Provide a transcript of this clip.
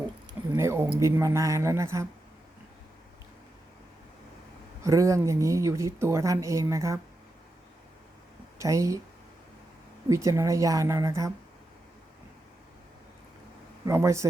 อยู่ในโอ่งดินมานานแล้วนะครับ เรื่องอย่างนี้อยู่ที่ตัวท่านเองนะครับ ใช้ วิจารณญาณเอานะครับ ลองไป